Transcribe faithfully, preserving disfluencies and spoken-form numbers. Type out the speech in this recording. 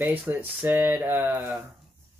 Basically, it said uh,